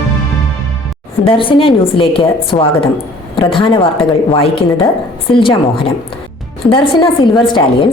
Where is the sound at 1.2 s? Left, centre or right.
Left.